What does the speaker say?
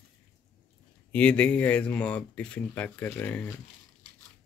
ये देखिए guys, mob tiffin pack कर रहे हैं।